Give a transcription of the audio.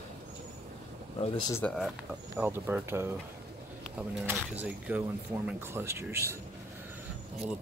Oh, this is the Alberto habanero because they go and form in clusters. All the